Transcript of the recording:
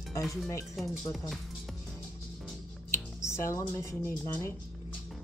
As you make things with them. Sell them if you need money.